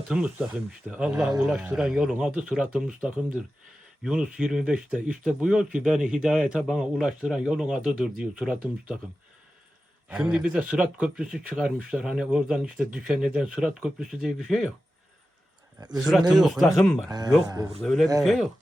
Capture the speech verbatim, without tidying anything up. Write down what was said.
Müstakim işte. Allah'a ulaştıran yolun adı Sırat-ı Müstakim'dir. Yunus yirmi beşte işte bu yol ki beni hidayete bana ulaştıran yolun adıdır diyor Sırat-ı Müstakim. Şimdi bir de Sırat Köprüsü çıkarmışlar. Hani oradan işte düşen neden Sırat Köprüsü diye bir şey yok. Sırat-ı Özünde yok, Müstakim var. Yok orada öyle bir şey yok.